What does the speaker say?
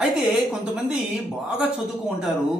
అయితే కొంతమంది బాగా చదువుకు ఉంటారు.